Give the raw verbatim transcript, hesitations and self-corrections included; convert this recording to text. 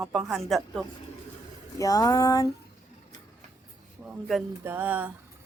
Panghanda to. Yan. Oh, ang ganda.